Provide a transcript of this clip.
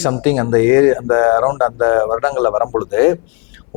Something அந்த around அந்த வருடங்களில் வரும்பொழுது.